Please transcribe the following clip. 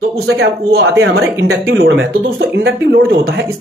तो उससे क्या वो आते हैं हमारे इंडक्टिव लोड में। तो दोस्तों इंडक्टिव लोड जो होता है इस